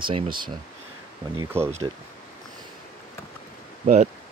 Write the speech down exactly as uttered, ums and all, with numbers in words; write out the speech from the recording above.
Same as uh, when you closed it. But